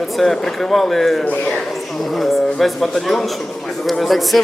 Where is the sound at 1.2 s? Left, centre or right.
Left.